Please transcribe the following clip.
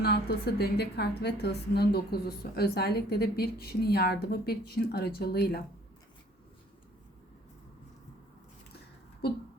Altılısı, denge kartı ve tılsımların dokuzlusu. Özellikle de bir kişinin yardımı, bir kişinin aracılığıyla. Bu